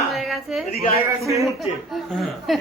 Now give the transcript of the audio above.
হয়ে গেছে। এদিকে আয়, ছুটি উঠছে।